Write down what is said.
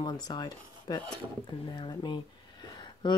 One side. But now let me